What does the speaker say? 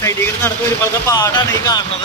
സൈഡിൽ നടന്നു വരുമ്പോഴത്തെ പാടാണ് ഈ കാണുന്നത്.